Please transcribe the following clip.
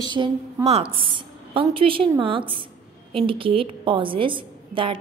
Marks. Punctuation marks indicate pauses that